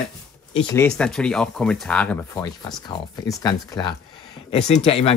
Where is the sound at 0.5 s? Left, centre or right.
Centre.